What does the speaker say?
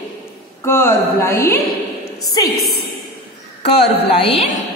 Curve line 6. Curve line.